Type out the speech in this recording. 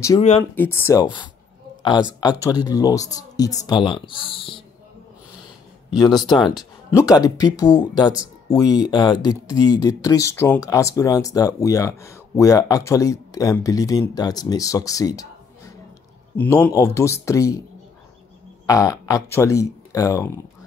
Nigerian itself has actually lost its balance. You understand? Look at the people that we, the three strong aspirants that we are actually believing that may succeed. None of those three are actually.